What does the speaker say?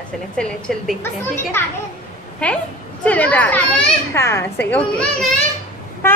चलें चलें चल देखते हैं, ठीक है? हैं चलें, हाँ सही, ओके। हाँ।